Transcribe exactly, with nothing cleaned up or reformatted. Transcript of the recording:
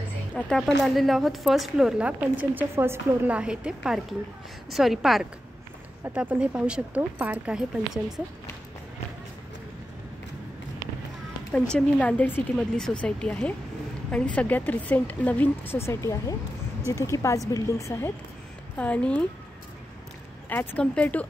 आता आपण आलेलो आहोत फर्स्ट फ्लोअरला. पंचमच्या फर्स्ट फ्लोअरला आहे ते parking, sorry park. आता आपण हे पाहू शकतो, पार्क आहे पंचमचं. पंचम ही नांदेड सिटीमधली सोसायटी आहे आणि सगळ्यात रिसेंट नवीन सोसायटी आहे, जिथे की पाच बिल्डिंग्स आहेत. आणि as compare to.